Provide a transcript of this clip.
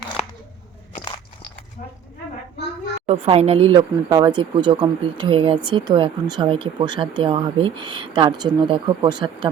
তো ফাইনালি লোকনাথ বাবাজির পুজো কমপ্লিট হয়ে গেছে। তো এখন সবাইকে প্রসাদ দেওয়া হবে, তার জন্য দেখো প্রসাদটা।